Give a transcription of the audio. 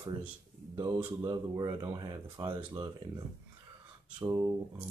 Those who love the world don't have the Father's love in them. So,